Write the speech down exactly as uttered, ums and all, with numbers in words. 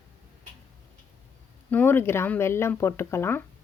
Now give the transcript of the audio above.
நூறு கிராம் வெல்லம் போட்டுக்கலாம்.